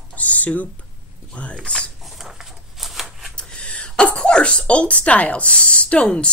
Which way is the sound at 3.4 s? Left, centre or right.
Centre.